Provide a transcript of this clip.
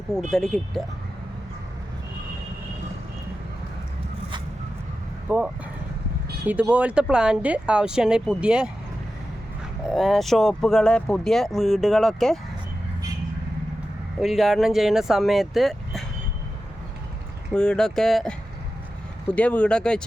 കൂടുതൽ കിട്ടുക. അപ്പോൾ ഇതുപോലത്തെ പ്ലാന്റ് ആവശ്യമുണ്ടെങ്കിൽ പുതിയ ഷോപ്പുകൾ, പുതിയ വീടുകളൊക്കെ ഉദ്ഘാടനം ചെയ്യുന്ന സമയത്ത് പുതിയ വീടൊക്കെ വെച്ച്.